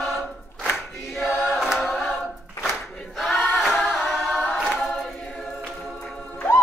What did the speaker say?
Without you.